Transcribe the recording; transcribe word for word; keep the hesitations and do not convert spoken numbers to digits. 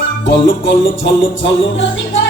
Call call ছল ছল। নদী।